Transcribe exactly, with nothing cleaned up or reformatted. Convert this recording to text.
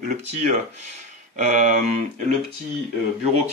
Le petit, euh, euh, le petit euh, bureau.